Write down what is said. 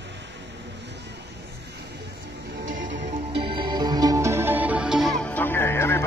Okay, everybody.